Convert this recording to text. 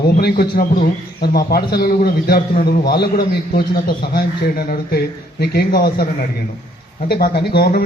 ఓపెనింగ్కి వచ్చినప్పుడు మరి మా పాఠశాలలో కూడా విద్యార్థులు ఉన్నారు, వాళ్ళకు కూడా మీకు తోచినంత సహాయం చేయండి అని అడిగితే మీకేం కావాలి సార్ అని అడిగాను. అంటే మాకు అన్ని గవర్నమెంట్.